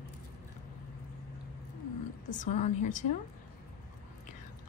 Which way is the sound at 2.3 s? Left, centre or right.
Left.